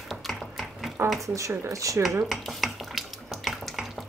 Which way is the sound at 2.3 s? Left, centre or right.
Centre.